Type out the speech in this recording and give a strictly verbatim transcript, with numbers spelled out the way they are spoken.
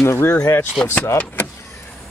The rear hatch lifts up.